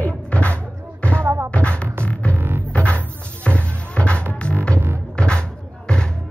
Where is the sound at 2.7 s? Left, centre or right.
Left.